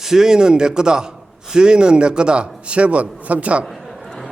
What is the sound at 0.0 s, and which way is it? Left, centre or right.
A man's voice, centre.